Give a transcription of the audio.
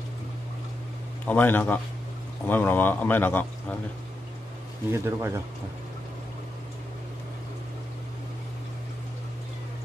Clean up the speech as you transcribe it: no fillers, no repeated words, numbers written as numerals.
甘えなあかん。お前も甘えなあかん。逃げてる場合じゃん。